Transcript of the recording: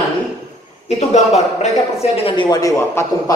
Itu gambar, mereka percaya dengan dewa-dewa, patung-patung.